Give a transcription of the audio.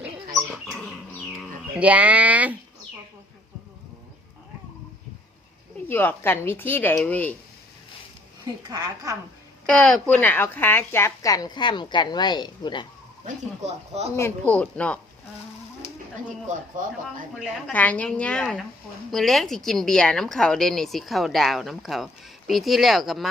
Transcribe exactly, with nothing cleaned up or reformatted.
อย่า หยอกกันวิธีใดเว้ย ขาค เออพุ่นน่ะเอาขาจับกันค้ำกันไว้พุ่นน่ะ มันสิกอดคอ แม่นพูดเนาะ ำ มันสิกอดคอบอกอัน มือแรง ขาเงาๆ มื้อแลงสิกินเบียร์น้ำเขาเด้นี่สิเข้าดาวน้ำเขา ปีที่แล้วก็